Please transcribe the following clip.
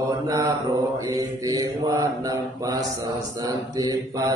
naro iti vanaṃ pasaṃsanti